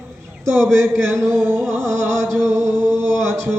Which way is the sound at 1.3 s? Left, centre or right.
Right.